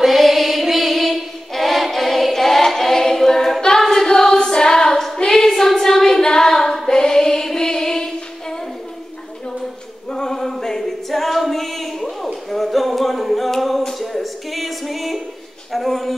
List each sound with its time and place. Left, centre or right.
0.0 s music: centre
3.8 s singing: centre
5.5 s female singing: centre
10.1 s a capella: centre
12.4 s music: centre
15.7 s a sound: centre